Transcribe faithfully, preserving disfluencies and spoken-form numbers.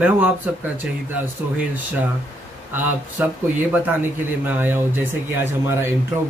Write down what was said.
मैं हूं आप सबका चहीता सोहेल शाह। आप सबको ये बताने के लिए मैं आया हूँ, जैसे कि आज हमारा इंट्रो।